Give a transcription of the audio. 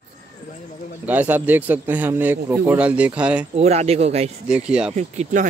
Guys आप देख सकते हैं हमने एक क्रोकोडाइल देखा है। और आ देखो गाइस, देखिए आप कितना।